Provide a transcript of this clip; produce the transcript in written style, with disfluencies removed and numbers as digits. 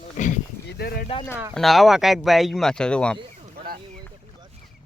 અને આવા કાંઈક ભાઈ અજમા છે જો આમ.